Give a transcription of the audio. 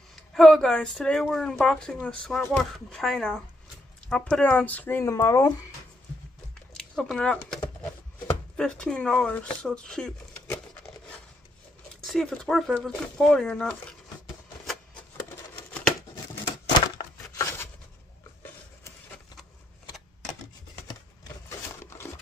Hello guys, today we're unboxing this smartwatch from China. I'll put it on screen, the model. Let's open it up. $15, so it's cheap. Let's see if it's worth it, if it's good quality or not.